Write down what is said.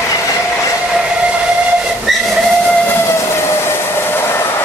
(no speech)